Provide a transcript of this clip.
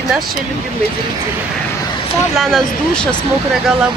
Наши любимые зрители. Светлана с душа, с мокрой головой.